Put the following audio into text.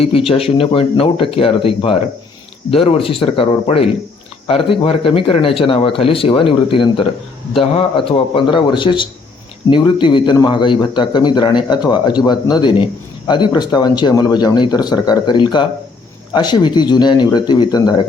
जीडीपीच्या 0.9% आर्थिक भार दरवर्षी सरकारवर पडेल. आर्थिक भार कमी करण्याच्या नावाखाली सेवानिवृत्तीनंतर 10 अथवा 15 वर्षेच निवृत्तीवेतन, महागाई भत्ता कमी दराने अथवा अजिबात न देणे आदी प्रस्तावांची अंमलबजावणी तर सरकार करील का, अशी भीती जुन्या निवृत्ती वेतनधारकांना.